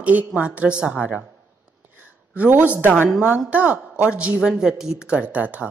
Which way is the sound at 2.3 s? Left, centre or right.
Right.